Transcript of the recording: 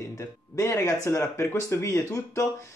Bene ragazzi, allora per questo video è tutto.